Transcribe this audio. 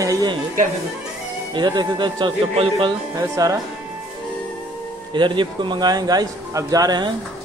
है ये। इधर देख सकते हैं चप्पल उप्पल है सारा। इधर लिफ्ट को मंगाए हैं गाइस, अब जा रहे हैं।